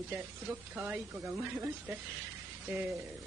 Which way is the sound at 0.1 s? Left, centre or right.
Right.